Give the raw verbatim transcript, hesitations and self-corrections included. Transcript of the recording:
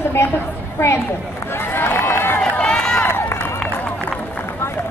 Samantha Francis.